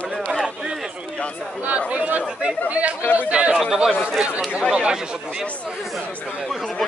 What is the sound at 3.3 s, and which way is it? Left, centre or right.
Speech, right.